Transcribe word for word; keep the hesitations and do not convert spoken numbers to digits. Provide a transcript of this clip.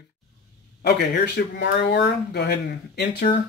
Okay, here's Super Mario World. Go ahead and enter.